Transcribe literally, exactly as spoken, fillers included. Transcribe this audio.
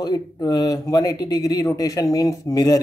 It uh, one eighty degree rotation means mirror.